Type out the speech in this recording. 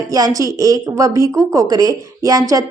यांची एक व भिकू कोकरे यांच्या.